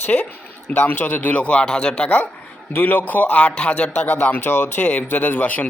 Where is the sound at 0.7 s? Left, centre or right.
Left.